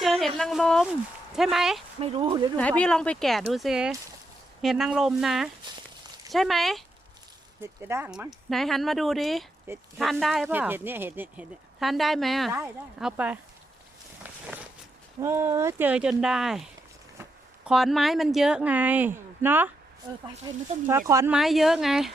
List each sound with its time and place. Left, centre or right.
0.0 s a woman's voice: centre
2.0 s speech: right
2.6 s speech: centre
7.6 s speech: centre
15.2 s speech: centre
17.7 s speech: centre
21.3 s speech: centre